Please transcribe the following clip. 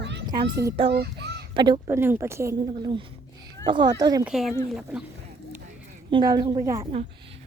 สามสี่โต ปลาดุกโตหนึ่ง ปลาเข็งนะปะลุง ปลาข่อโตส่ำแขนนี่แหละปะลุง เราลงไปกาดเนาะ